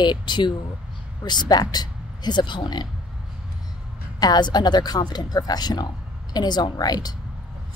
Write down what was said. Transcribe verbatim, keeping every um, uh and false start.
To respect his opponent as another competent professional in his own right.